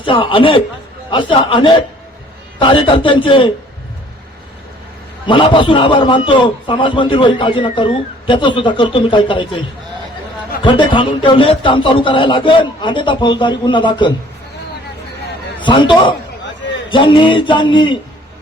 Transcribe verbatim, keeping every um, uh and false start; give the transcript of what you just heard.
अशा अनेक अशा अनेक कार्यकर्त्यांचे मनापासून आभार मानतो. समाज मंदिर होईल, काळजी नका करू. त्याचं सुद्धा करतो मी. काय करायचंय, खड्डे खाणून ठेवलेत, काम चालू करायला लागेल, अन्यथा फौजदारी गुन्हा दाखल. सांगतो, ज्यांनी ज्यांनी.